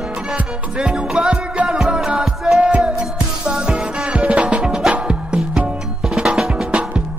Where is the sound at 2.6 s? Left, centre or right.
Centre.